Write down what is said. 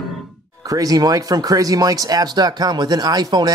Crazy Mike from CrazyMikesApps.com with an iPhone.